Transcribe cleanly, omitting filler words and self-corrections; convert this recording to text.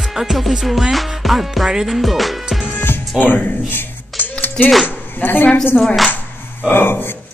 Our trophies will win are brighter than gold. Orange. Dude, nothing rhymes with orange. Oh.